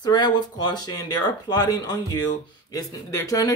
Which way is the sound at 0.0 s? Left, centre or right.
Centre.